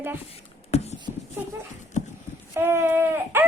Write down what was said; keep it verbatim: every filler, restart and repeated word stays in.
Çekil. Ee,